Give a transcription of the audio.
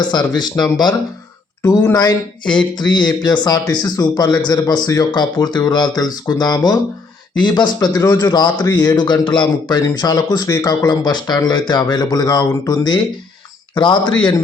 Service number 2983 APSRTC super luxury bus యొక్క పూర్తి వివరాలు తెలుసుకుందాము. ఈ బస్ ప్రతిరోజు రాత్రి 7 గంటల 30 నిమిషాలకు శ్రీకాకుళం బస్ స్టాండ్లో అయితే అవైలబుల్గా ఉంటుంది. రాత్రి 8.